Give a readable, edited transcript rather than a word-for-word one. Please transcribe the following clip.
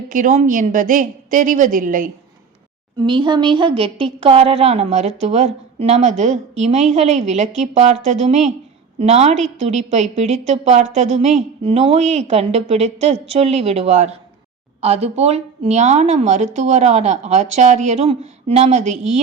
இருக்கிறோம் என்பதே தெரிவதில்லை. மிக மிக கெட்டிக்காரரான மருத்துவர் நமது இமைகளை விலக்கி பார்த்ததுமே, நாடித் துடிப்பை பிடித்து பார்த்ததுமே நோயை கண்டுபிடித்துச் சொல்லிவிடுவார். அதுபோல் ஞான மருத்துவரான ஆச்சாரியரும் நமது.